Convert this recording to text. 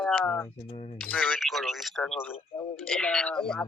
তুমি ওয়েট করো, স্টার্ট হবে।